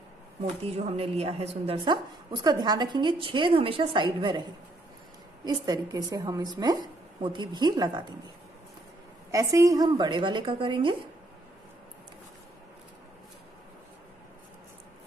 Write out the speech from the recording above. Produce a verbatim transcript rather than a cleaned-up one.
मोती जो हमने लिया है सुंदर सा, उसका ध्यान रखेंगे छेद हमेशा साइड में रहे। इस तरीके से हम इसमें मोती भी लगा देंगे। ऐसे ही हम बड़े वाले का करेंगे।